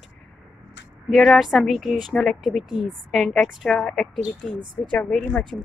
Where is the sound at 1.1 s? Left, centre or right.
Centre.